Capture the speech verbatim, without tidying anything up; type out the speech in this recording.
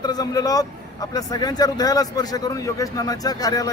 जमलेलो आहोत. आपल्या सगळ्यांच्या हृदयाला स्पर्श करून योगेश नानाच्या कार्याला.